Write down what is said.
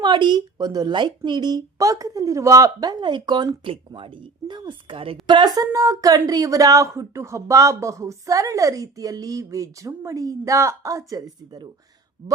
ಮಾಡಿ, ಒಂದು ಲೈಕ್ ನೀಡಿ, ಪಕ್ಕದಲ್ಲಿರುವ bell icon click ಮಾಡಿ. ನಮಸ್ಕಾರ. ಪ್ರಸನ್ನ ಖಂಡ್ರೆಯವರ ಹುಟ್ಟುಹಬ್ಬ ಬಹು ಸರಳ ರೀತಿಯಲ್ಲಿ ವಿಜೃಂಭಣೆಯಿಂದ ಆಚರಿಸಿದರು.